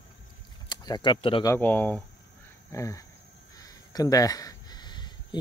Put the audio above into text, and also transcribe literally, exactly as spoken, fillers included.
약값 들어가고. 예. 근데.